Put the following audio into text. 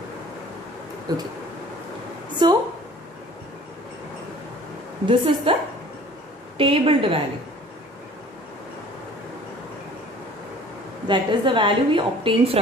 Okay. So this is the tabled value. That is the value we obtain from.